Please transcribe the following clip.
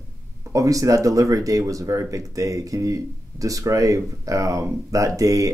Obviously, that delivery day was a very big day. Can you describe that day?